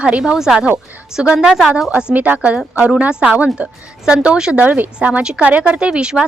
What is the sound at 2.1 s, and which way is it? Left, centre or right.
Speech, right.